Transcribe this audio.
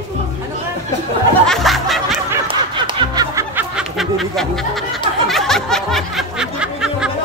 Ano ka?